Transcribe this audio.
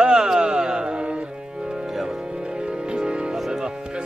क्या बात।